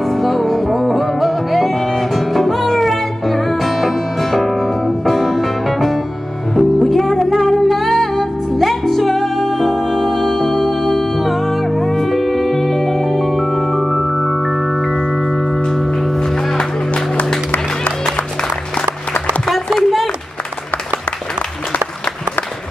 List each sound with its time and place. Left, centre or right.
0.0 s music: centre
16.5 s music: left
19.7 s a sound: centre